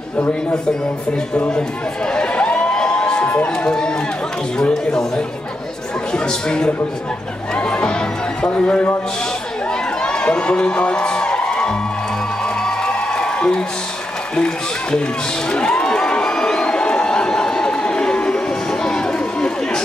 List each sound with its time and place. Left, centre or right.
2.0 s a sound: centre
3.5 s speech: centre
10.0 s music: centre
14.3 s a man's voice: centre
15.5 s crowd: centre